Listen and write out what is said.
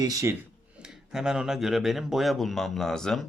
Yeşil. Hemen ona göre benim boya bulmam lazım.